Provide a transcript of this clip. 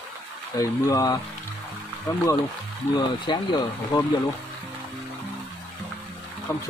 Thì mưa, có mưa luôn, mưa sáng giờ, hồi hôm giờ luôn. Không.